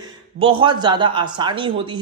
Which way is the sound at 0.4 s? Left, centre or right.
Centre.